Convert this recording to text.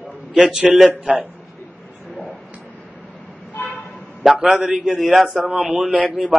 કે છેલ્લે જ થાય. દાખલા તરીકે દેરાસરમાં મૂળ નાયકની.